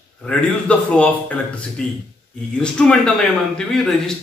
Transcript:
Reduce the flow of electricity. ಈ instrument ಅನ್ನ ಏನಂತೀವಿ?